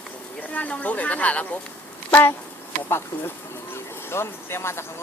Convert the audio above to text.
ปุ๊บเดี๋ยวจะถ่ายแล้วปุ๊บ ไป หัวปากคือ โดนเตรียมมาจากข้าง